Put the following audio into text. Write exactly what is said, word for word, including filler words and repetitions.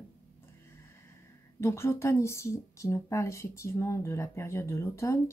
Donc l'automne ici, qui nous parle effectivement de la période de l'automne,